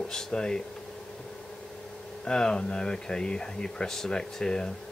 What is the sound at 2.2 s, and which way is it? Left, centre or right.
Speech, centre.